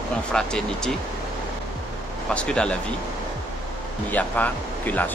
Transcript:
Confraternité, parce que dans la vie, il n'y a pas que l'argent.